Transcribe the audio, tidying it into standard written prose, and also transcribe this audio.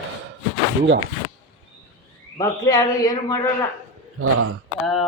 ಹಿಂಗ. ಮಕ್ಳು ಯಾರು ಏನು ಮಾಡೋಲ್ಲ. ಹಾಂ.